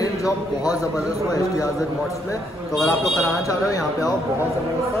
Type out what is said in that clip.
Job बहुत ज़बरदस्त हुआ HDRZ mods में। तो अगर आप लोग कराना चाह रहे हो यहाँ पे आओ, बहुत ज़बरदस्त था।